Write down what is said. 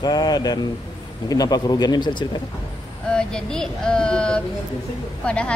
Dan mungkin dampak kerugiannya bisa diceritakan? Jadi pada